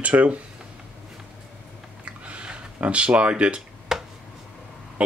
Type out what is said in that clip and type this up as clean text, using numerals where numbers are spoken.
Two, and slide it.